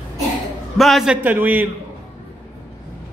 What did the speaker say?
ما هذا التنوين؟